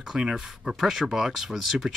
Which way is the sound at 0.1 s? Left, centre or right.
Centre.